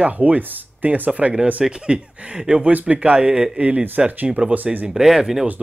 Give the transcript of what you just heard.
Arroz tem essa fragrância aqui. Eu vou explicar ele certinho para vocês em breve, né? Os